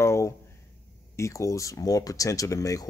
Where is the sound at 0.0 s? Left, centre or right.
Left.